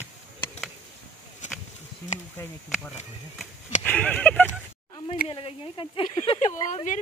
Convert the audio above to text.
सिमी उकाइने एकछिन पर राख्नु। आमै मेलो यहीँ कान्छे।